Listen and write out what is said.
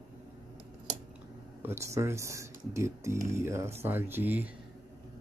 Let's first get the 5G.